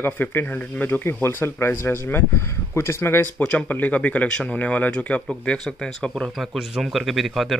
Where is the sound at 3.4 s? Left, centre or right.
Centre.